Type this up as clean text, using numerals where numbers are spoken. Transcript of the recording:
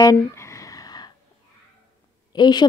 এইসব।